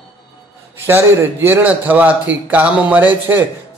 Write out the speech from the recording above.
શરીર જીર્ણ થવાથી કામ મરે છે.